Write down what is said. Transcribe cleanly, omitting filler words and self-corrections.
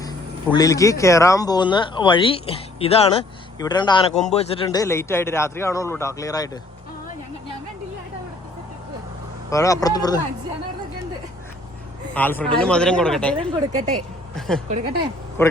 പുള്ളിയിലേക്ക് കയറാൻ പോകുന്ന വഴി ഇതാണ്. ഇവിടെ രണ്ട് ആനക്കൊമ്പ് വെച്ചിട്ടുണ്ട്. ലേറ്റ് ആയിട്ട് രാത്രി കാണുള്ളൂ കേട്ടോ, ക്ലിയർ ആയിട്ട്. അപ്പുറത്ത് ഇപ്പുറത്ത് ആൽഫ്രഡിന് മധുരം കൊടുക്കട്ടെ. കൊടുക്കട്ടെ കൊടുക്കട്ടെ.